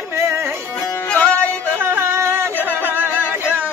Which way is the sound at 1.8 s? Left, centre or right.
Right.